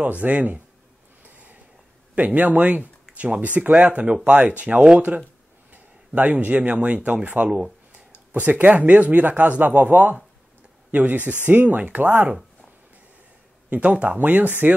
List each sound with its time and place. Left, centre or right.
0.0 s speech: right
1.2 s a sound: right
2.1 s speech: right
5.7 s speech: right
13.7 s speech: right